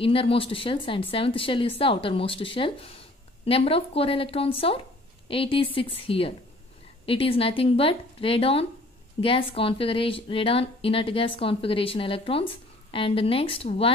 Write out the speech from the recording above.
Innermost shells and seventh shell is the outermost shell. Number of core electrons are 86 here. It is nothing but radon gas configuration, radon inert gas configuration electrons. And next 1.